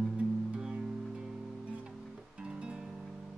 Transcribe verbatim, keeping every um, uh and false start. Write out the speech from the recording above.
(no speech)